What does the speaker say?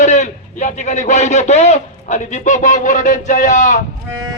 करेल या ठिकाणी ग्वाही देतो. आणि दीपक भाऊ बोराडे यांच्या या.